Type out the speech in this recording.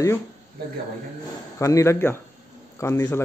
लग गया भाई, कानी लग गया, कानी से।